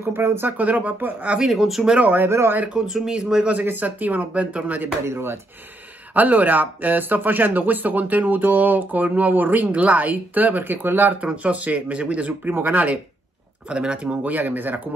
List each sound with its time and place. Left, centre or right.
0.0 s speech: right
1.3 s speech: centre
2.0 s speech: right
2.2 s speech: right
2.9 s speech: centre
3.4 s speech: right
5.0 s speech: right
6.1 s speech: right
11.1 s speech: centre